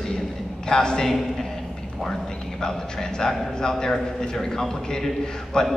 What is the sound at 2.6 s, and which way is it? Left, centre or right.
A man's voice, centre.